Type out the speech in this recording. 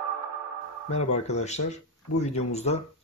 Merhaba arkadaşlar. Bu videomuzda